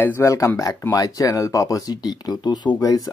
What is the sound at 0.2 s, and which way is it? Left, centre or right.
Speech, left.